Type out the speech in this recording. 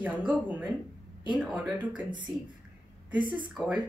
Younger woman in order to conceive. This is called